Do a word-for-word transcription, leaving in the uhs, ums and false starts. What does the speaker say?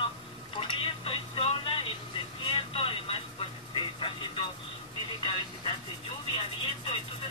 Porque yo estoy sola en un desierto, además pues este, está haciendo, dice que a veces hace lluvia, viento, entonces.